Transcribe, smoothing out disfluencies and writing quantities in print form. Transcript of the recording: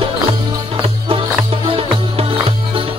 (no speech)